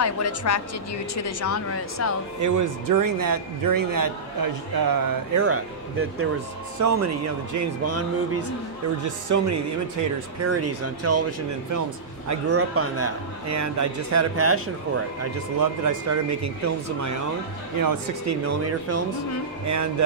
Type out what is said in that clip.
What attracted you to the genre itself? It was during that era that there was so many, you know, the James Bond movies. There were just so many of the imitators, parodies on television and films. I grew up on that, and I just had a passion for it. I just loved it. I started making films of my own, you know, 16 millimeter films, and